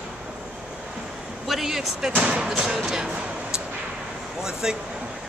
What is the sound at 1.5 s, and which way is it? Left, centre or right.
Speech, centre.